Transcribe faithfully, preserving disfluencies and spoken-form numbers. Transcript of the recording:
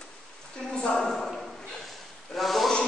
Ty Mu zaufaj. Radośnie.